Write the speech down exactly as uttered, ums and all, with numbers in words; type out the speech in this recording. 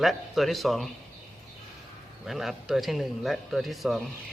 และตัวที่สอง แหวนอัดตัวที่หนึ่งและตัวที่สอง